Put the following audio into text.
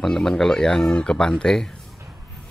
Teman-teman kalau yang ke pantai.